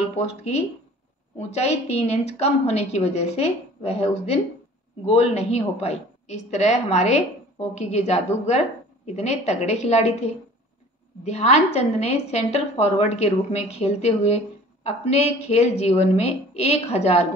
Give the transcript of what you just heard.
Post की ऊंचाई 3 inch कम होने की वजह से वह उस दिन गोल नहीं हो पाई। इस तरह हमारे हॉकी के जादूगर इतने तगड़े खिलाड़ी थे। ध्यानचंद ने सेंटर फॉरवर्ड के रूप में खेलते हुए अपने खेल जीवन में 1000।